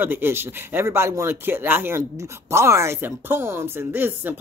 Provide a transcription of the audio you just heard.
The issues. Everybody want to get out here and do bars and poems and this and